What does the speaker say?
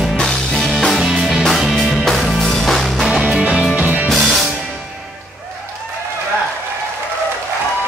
That.